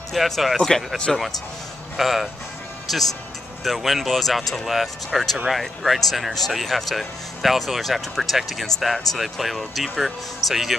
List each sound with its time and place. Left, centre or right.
0.1 s speech: centre